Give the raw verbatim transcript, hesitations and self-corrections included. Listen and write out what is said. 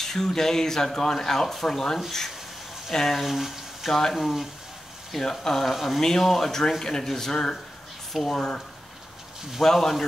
Two days I've gone out for lunch and gotten you know, a, a meal, a drink, and a dessert for well under.